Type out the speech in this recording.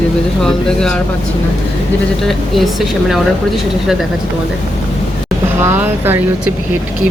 সকাল থেকে আর পাচ্ছি না। যেটা যেটা এসছে সে মানে অর্ডার করেছি সেটা সেটা দেখাচ্ছি তোমাদের। ভাত আর এই হচ্ছে ভেটকি।